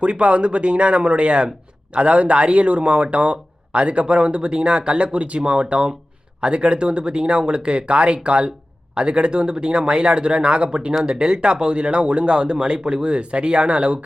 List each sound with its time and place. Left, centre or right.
0.0 s speech: right